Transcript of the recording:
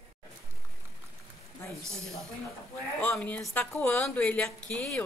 É isso. Ó, meninas, está coando ele aqui,